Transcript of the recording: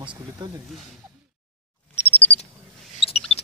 Москву летали, ездили?